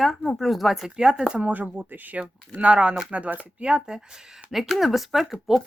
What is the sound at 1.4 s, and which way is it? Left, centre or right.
Speech, right.